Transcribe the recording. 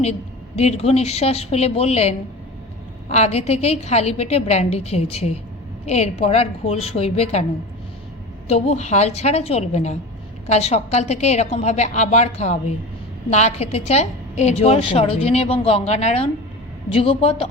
দীর্ঘ নিঃশ্বাস ফেলে বললেন, আগে থেকেই খালি পেটে ব্র্যান্ডি খেয়েছে, এরপর আর ঘোল সইবে কেন? তবু হাল ছাড়া চলবে না। কাল সকাল থেকে এরকমভাবে আবার খাওয়াবে, না খেতে চায়। এরপর সরোজিনী এবং গঙ্গানারায়ণ যুগপৎ।